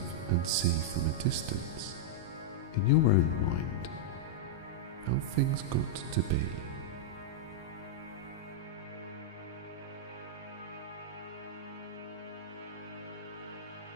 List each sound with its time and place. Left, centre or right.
0.3 s speech: right
2.7 s speech: left
5.0 s speech: right